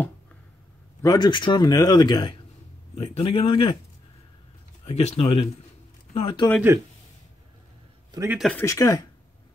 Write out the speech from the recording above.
Roderick Strong and that other guy. Wait, did I get another guy? I guess no, I didn't. No, I thought I did. Did I get that fish guy?